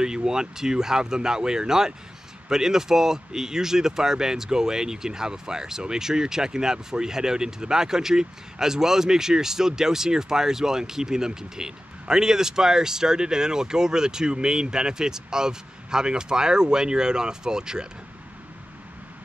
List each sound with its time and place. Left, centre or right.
0.0 s speech: right